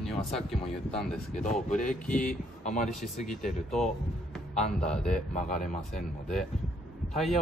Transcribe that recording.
にはさっきも言ったんですけど、ブレーキあまりしすぎてるとアンダーで曲がれませんので、タイヤ。